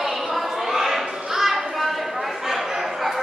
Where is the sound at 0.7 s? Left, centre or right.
Centre.